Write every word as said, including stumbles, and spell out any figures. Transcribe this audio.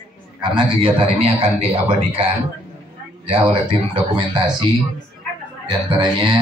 Karena kegiatan ini akan diabadikan ya oleh tim dokumentasi, diantaranya.